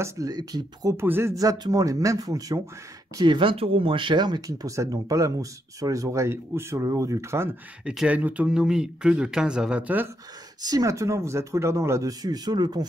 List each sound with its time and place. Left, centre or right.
0.2 s speech: right
0.9 s speech: right
1.3 s speech: right
3.2 s speech: right
4.1 s speech: right
4.5 s speech: right
7.8 s speech: centre
8.1 s speech: right
10.6 s speech: right
12.1 s speech: right